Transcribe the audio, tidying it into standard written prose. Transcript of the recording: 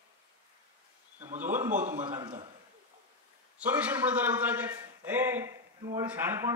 म्हजो अनुभव तुमकां सांगता. सोल्युशन म्हणून जाल्यार उतराचें, ए तूं व्हड शाणपण.